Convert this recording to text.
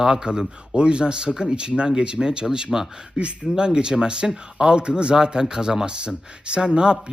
Daha kalın. O yüzden sakın içinden geçmeye çalışma. Üstünden geçemezsin, altını zaten kazamazsın. Sen ne yap?